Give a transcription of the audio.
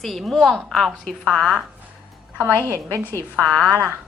สีม่วงเอาสีฟ้า ทำไมเห็นเป็นสีฟ้าล่ะ